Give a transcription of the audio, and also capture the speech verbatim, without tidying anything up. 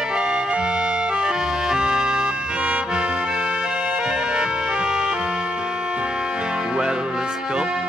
Well, there's